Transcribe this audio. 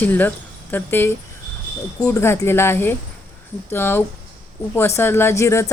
शिल्लक, तर ते कूट घातलेलं आहे. उपवासाला जिरं.